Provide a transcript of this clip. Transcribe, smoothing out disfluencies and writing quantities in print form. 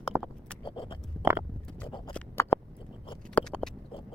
(no speech)